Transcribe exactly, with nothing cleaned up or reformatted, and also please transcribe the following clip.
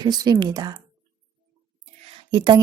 필수입니다. 이 땅에.